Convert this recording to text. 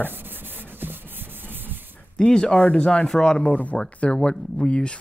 These are designed for automotive work. They're what we use.